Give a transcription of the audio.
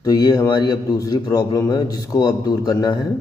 तो ये हमारी अब दूसरी प्रॉब्लम है जिसको अब दूर करना है।